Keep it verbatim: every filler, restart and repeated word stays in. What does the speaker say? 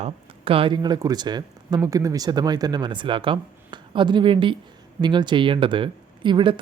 കാര്യങ്ങളെക്കുറിച്ച് നമുക്കിന്ന് വിശദമായി തന്നെ മനസ്സിലാക്കാം. അതിനുവേണ്ടി നിങ്ങൾ ചെയ്യേണ്ടത് ഇവിടെ.